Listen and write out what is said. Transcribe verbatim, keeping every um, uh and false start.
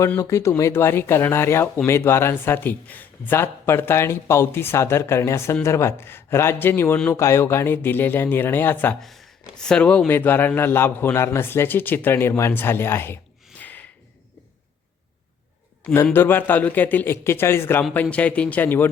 निवडणुकीत उमेदवारी करणाऱ्या उमेदवारांसाठी जात पडताळणी पावती सादर करण्यासंदर्भात राज्य निवडणूक आयोगाने दिलेल्या निर्णयाचा सर्व उमेदवारांना लाभ होणार नसल्याचे चित्र निर्माण झाले आहे. नंदुरबार तालुक्यातील एक्केचाळीस ग्रामपंचायतींच्या निवडणूक.